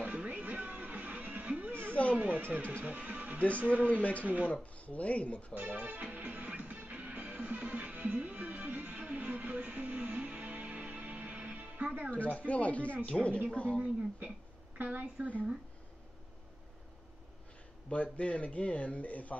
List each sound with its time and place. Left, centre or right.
0.0 s music: right
1.7 s a sound: right
2.1 s speech: right
4.7 s speech: left
5.7 s music: right
12.1 s a man's voice: left
14.2 s speech: right
17.8 s a man's voice: left